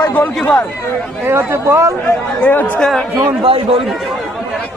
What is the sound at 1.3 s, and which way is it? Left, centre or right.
Speech, right.